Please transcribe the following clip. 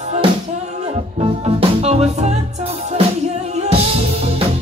Fly, yeah. Oh, if I don't fly, yeah.